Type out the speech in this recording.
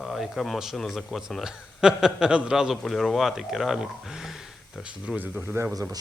Яка машина закоцана. Зразу полірувати, кераміка. Так що, друзі, доглядаємо за машиною.